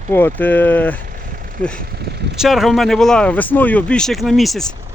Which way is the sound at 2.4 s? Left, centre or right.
Centre.